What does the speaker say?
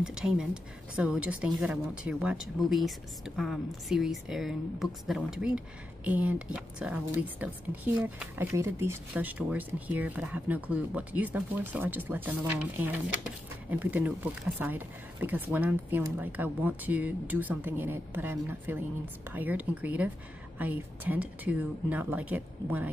Entertainment. So just things that I want to watch, movies, series, and books that I want to read. And yeah, so I will leave those in here. I created these Dutch doors in here, but I have no clue what to use them for, so I just let them alone and put the notebook aside, because when I'm feeling like I want to do something in it, but I'm not feeling inspired and creative, I tend to not like it when I